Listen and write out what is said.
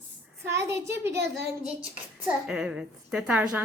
Sadece biraz önce çıktı. Evet. Deterjan.